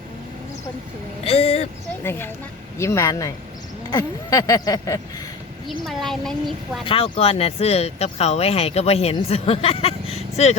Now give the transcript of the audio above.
คนสวย เออ สวยๆนะ ยิ้มหวานหน่อย ยิ้มอะไรไม่มีฟัน ข้าวก้อนน่ะซื้อกับเขาวไว้ให้ก็บ่เห็น ซื้อ